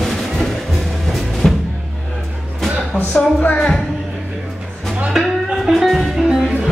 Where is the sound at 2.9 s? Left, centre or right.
Right.